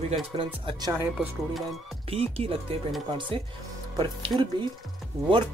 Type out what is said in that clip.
का एक्सपीरियंस अच्छा है, पर स्टोरी लाइन ठीक ही लगती है पहले पार्ट से, पर फिर भी वर्थ।